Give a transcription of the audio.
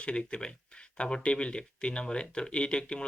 সে দেখতে পায়। তারপর টেবিল ট্যাগ 3 নম্বরে। তো এই ট্যাগটি মূলত